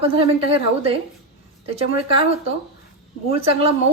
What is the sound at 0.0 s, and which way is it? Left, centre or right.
A woman's voice, centre.